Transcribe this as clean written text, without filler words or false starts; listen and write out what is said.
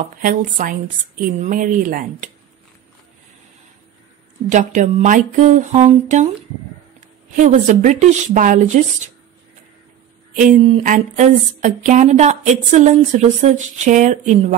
Of Health Science in Maryland. Dr. Michael Hongton, he was a British biologist and is a Canada Excellence Research Chair in